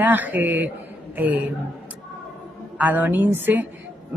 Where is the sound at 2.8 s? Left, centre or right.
Right.